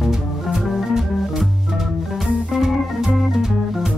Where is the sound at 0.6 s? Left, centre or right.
Centre.